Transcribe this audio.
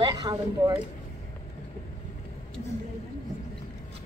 Hallenborg.